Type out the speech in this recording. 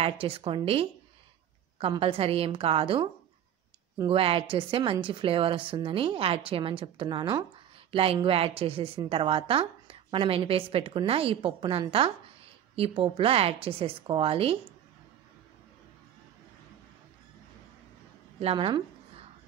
Add చేసుకోండి, compulsory ఏం కాదు. ఇంగువ యాడ్ చేస్తే మంచి ఫ్లేవర్ వస్తుందని యాడ్ చేయమని చెప్తున్నాను. ఇలా ఇంగువ యాడ్ చేసేసిన తర్వాత మనం ఎనిపేసి పెట్టుకున్న ఈ పప్పునంతా ఈ పోపులో యాడ్ చేసేసుకోవాలి. ఇలా మనం